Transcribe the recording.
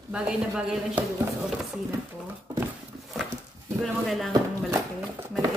Bagay na bagay lang siya doon sa opisina ko. Hindi ko naman kailangan ng malaki. Maliit.